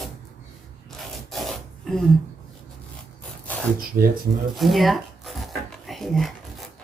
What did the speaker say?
Wird schwer zum Öffnen. Yeah. Here.